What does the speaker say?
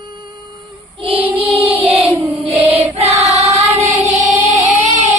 ഇനി എന്റെ പ്രാണനെ.